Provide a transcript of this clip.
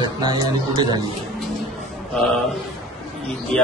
घटना आहे आणि कुठे झाली?